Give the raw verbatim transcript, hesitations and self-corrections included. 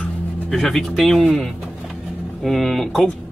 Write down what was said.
Eu já vi que tem um, um.